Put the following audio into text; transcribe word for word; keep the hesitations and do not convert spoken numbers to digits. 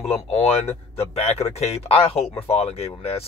On the back of the cape. I hope McFarlane gave him that.